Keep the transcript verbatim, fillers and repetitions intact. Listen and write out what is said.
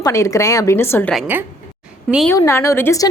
பண்ணியிருக்கிறேன் அப்படின்னு சொல்கிறாங்க. நீயும் நானும் ரிஜிஸ்டர்.